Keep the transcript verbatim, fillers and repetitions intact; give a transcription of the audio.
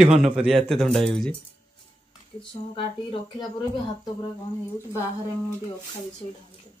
ମନ ପରିଆ ଏତେ ଥଣ୍ଡା ହେଇଯାଉଛି। କିଛି ସମୟ କାଟିକି ରଖିଲା ପରେ ବି ହାତ ପୁରା କଣ ହେଇଯାଉଛି। ବାହାରେ ମୁଁ ଟିକେ ଅଖା ବିଛେଇକି ଢାଳିଦେବି।